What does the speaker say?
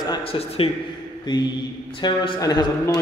Access to the terrace, and it has a nice